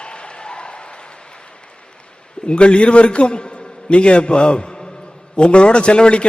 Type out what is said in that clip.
உங்கள் இருவருக்கும் நீங்க உங்களோட செலவழிக்க.